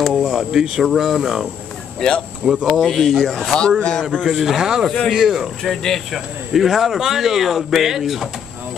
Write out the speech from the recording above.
Disaronno. Yep. With all the fruit in it, because he's had a few. Tradition. You've had a few of those babies.